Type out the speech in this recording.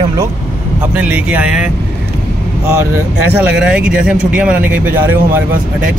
हम लोग अपने लेके आए हैं और ऐसा लग रहा है कि जैसे हम छुट्टियां मनाने कहीं पे जा रहे हो। हमारे पास अटैच।